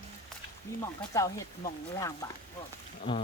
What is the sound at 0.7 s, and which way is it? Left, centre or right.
Speech, centre.